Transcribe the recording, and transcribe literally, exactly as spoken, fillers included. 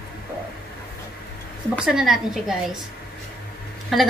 So, buksan na natin siya, guys.